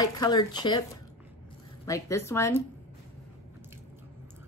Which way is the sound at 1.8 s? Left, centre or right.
Centre.